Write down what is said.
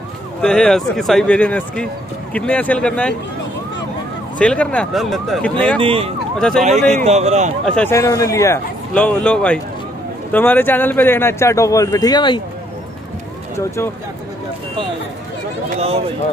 तो ये husky, Siberian husky कितने का सेल करना है? सेल करना है कितने का? अच्छा इन्होंने, अच्छा इन्होंने लिया है। लो लो भाई, तो हमारे चैनल पे देखना अच्छा डॉग वर्ल्ड पे, ठीक है भाई। चोचो।